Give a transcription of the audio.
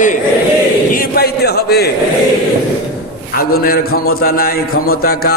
কি পাইতে হবে? আগুনের ক্ষমতা নাই, ক্ষমতা।